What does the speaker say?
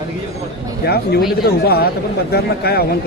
या निवडणुकीत उभा आहात, आपण मतदारांना काय आव्हान?